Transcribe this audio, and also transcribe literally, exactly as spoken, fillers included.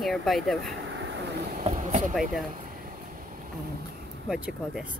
Here by the, um, also by the, um, what you call this?